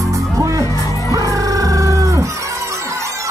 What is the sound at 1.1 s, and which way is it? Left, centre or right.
Dog, right.